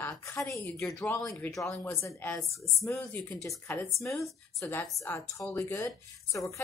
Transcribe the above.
cutting your drawing. If your drawing wasn't as smooth, you can just cut it smooth. So that's totally good. So we're cutting.